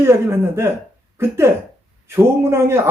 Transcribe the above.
이야기를 했는데 그때 효문왕의